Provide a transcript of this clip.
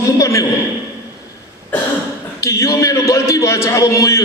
सक्नुपर्ने हो कि यो मेरो गल्ती भएछ, अब म यो।